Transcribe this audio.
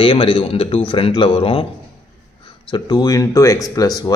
அதே மாதிரி இதுவும் இந்த 2 ஃப்ரண்ட்டில் வரும். So 2 into x plus.